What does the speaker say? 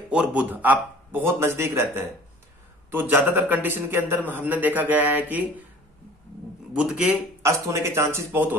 और बुध आप बहुत नजदीक रहते हैं, तो ज्यादातर कंडीशन के अंदर हमने देखा गया है कि बुध के अस्त होने के चांसेस बहुत होते।